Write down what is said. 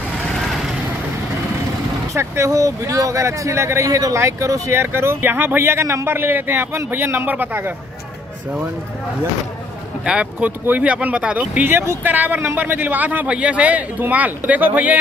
सकते हो। वीडियो अगर अच्छी लग रही है तो लाइक करो, शेयर करो। यहाँ भैया का नंबर ले लेते हैं अपन। भैया नंबर बताकर 7 आप खुद कोई भी अपन बता दो। डीजे बुक कराए बर नंबर मैं दिलवात हूँ भैया से धुमाल। तो देखो भैया।